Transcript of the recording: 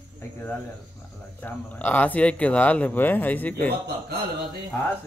Hay que darle a la chamba, ¿eh? Ah, sí, hay que darle, pues. Ahí sí que. Va para acá, le va a hacer. Ah, sí.